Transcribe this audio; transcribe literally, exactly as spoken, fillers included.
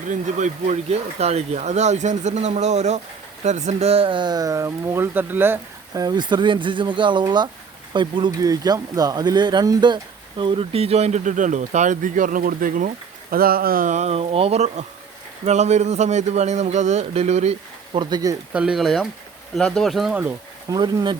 Inch pipe വഴിക്ക് താഴേക്ക്. അത് ആവശ്യാനുസരണം നമ്മുടെ ഓരോ ടെറസിന്റെ മുകൾ തട്ടിലെ ഏ, വിസ്തൃതി അനുസരിച്ച് നമുക്ക് അളവുള്ള പൈപ്പുകൾ ഉപയോഗിക്കാം. ഇതാ അതിൽ രണ്ട് ഒരു ടീ ജോയിന്റ് ഇട്ടിട്ടുണ്ടോ, താഴത്തേക്ക് ഒരെണ്ണം കൊടുത്തേക്കണു. അത് ഓവർ വെള്ളം വരുന്ന സമയത്ത് വേണമെങ്കിൽ നമുക്കത് ഡെലിവറി പുറത്തേക്ക് തള്ളി കളയാം. അല്ലാത്ത പക്ഷം കണ്ടോ, നമ്മളൊരു നെറ്റ്.